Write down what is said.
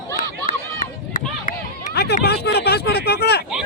ಹಾಕ, ಪಾಸ್ ಕೊಡು, ಪಾಸ್ ಕೊಡು, ಕೊಡು.